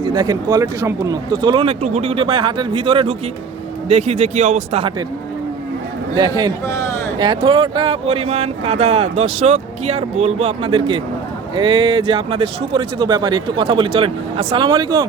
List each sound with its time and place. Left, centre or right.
0.0 s speech: centre
6.1 s speech: centre
6.7 s a sound: centre
7.2 s speech: centre